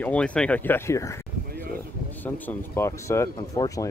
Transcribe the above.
The only thing I get here. The Simpsons box set. Unfortunately,